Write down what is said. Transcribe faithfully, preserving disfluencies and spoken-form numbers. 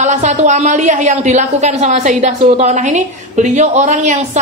Salah satu amaliyah yang dilakukan sama Sayyidah Sultanah ini, beliau orang yang